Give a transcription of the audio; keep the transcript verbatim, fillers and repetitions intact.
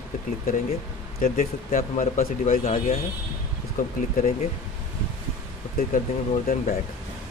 पे क्लिक करेंगे। जब देख सकते हैं आप हमारे पास ये डिवाइस आ गया है, इसको हम क्लिक करेंगे और फिर कर देंगे more than back.